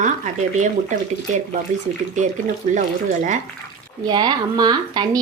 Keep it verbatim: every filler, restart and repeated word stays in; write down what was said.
அப்படி அப்படியே முட்டை விட்டுக்கிட்டே இருக்குது, பபிள்ஸ் விட்டுக்கிட்டே இருக்குது. இன்னும் ஃபுல்லாக உருகலை. இங்கே அம்மா தண்ணி.